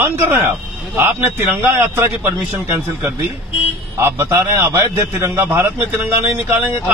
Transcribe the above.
कर रहे हैं आप। आपने तिरंगा यात्रा की परमिशन कैंसिल कर दी, आप बता रहे हैं अवैध है तिरंगा, भारत में तिरंगा नहीं निकालेंगे।